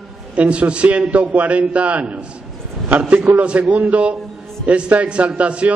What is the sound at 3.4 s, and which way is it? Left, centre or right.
A man's voice, right.